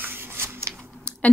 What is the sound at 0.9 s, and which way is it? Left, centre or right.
Typing, centre.